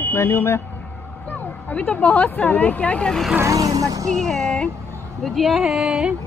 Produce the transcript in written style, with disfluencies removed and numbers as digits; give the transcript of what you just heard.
Menu में? अभी तो बहुत सारा है, क्या क्या दिखाएं। मट्ठी है, भुजिया है।